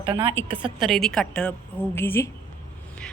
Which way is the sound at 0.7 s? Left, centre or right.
Centre.